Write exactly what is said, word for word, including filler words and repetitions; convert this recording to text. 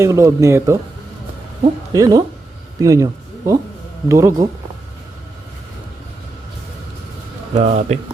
Yung loob nito. Oh, ayan oh. Tingnan nyo. Oh, durog oh. Grabe.